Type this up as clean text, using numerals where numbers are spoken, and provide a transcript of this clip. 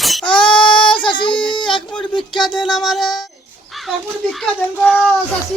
ও চাচি, এক মুঠ ভিক্ষা দেন আমারে, এক মুঠ ভিক্ষা দেন গো চাচি।